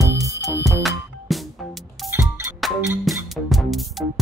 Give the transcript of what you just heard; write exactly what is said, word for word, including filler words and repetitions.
(no speech)